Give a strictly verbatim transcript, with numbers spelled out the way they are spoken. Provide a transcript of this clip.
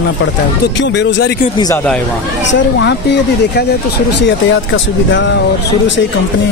पड़ता है। तो क्यों बेरोजगारी क्यों इतनी ज़्यादा है वहाँ? सर वहाँ पे यदि देखा जाए तो शुरू से यातायात का सुविधा और शुरू से ही कंपनी।